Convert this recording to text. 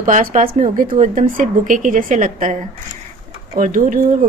पास पास में होगी तो वो एकदम से बुके के जैसे लगता है और दूर दूर।